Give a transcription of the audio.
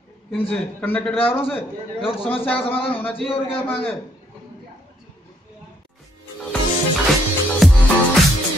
इनसे कंडक्टर ड्राइवरों से तो समस्या का समाधान होना चाहिए और क्या मांग है।